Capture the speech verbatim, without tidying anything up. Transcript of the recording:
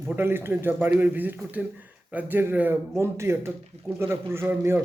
Voter list যা বাড়ি বাড়ি ভিজিট করছেন রাজ্যের মন্ত্রী, অর্থাৎ কলকাতা পুরসভার মেয়র।